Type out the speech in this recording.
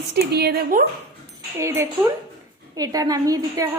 মিষ্টি দিয়ে দেব। এই দেখুন, এটা নামিয়ে দিতে হবে।